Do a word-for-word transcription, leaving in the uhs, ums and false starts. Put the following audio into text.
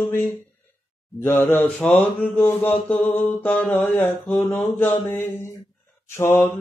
যারা স্বর্গগত তারা এখনো জানে। স্বর্গ।